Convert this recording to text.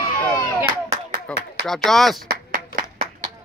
Yeah. Go. Job, Josh.